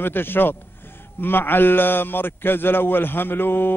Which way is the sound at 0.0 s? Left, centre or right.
Left.